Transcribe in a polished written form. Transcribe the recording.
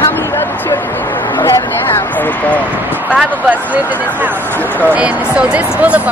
How many other children do you have in that house? Five of us live in this house. And so this boulevard.